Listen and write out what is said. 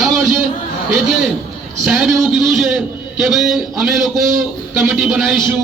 બરાબર છે? એટલે સાહેબ એવું કીધું છે કે ભાઈ, અમે લોકો કમિટી બનાવીશું.